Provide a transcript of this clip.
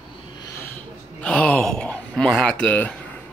Oh, I'm gonna have to.